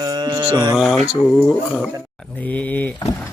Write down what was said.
สาธุครับ นี้